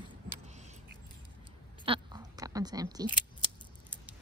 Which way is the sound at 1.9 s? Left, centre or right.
Centre.